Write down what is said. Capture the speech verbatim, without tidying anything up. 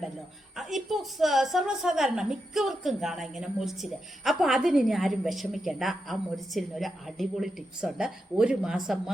ഉണ്ടല്ലോ, ഇപ്പോൾ സർവ്വസാധാരണ മിക്കവർക്കും കാണാം ഇങ്ങനെ മുരിച്ചിൽ. അപ്പോൾ അതിനി ആരും വിഷമിക്കേണ്ട. ആ മുരിച്ചിലിനൊരു അടിപൊളി ടിപ്സുണ്ട്. ഒരു മാസം.